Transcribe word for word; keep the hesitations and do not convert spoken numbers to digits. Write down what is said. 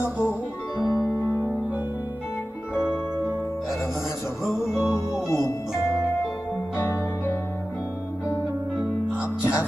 That has a room. I'm